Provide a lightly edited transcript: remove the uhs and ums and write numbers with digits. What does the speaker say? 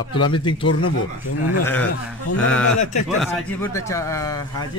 Abdülhamit'in torunu bu. Evet. Onları böyle tek tek. Hacı burada Hacı.